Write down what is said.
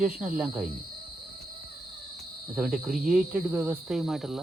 എല്ലാം കഴിഞ്ഞു. അവന്റെ ക്രിയേറ്റഡ് വ്യവസ്ഥയുമായിട്ടുള്ള.